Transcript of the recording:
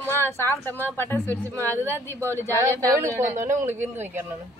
சாப்பிட்டோமா, பட்டாசு வெடிச்சோமா, அதுதான் தீபாவளி. ஜாலியா கோயிலுக்கு போனோடனே உங்களுக்கு விருந்து வைக்கிறேன் நான்.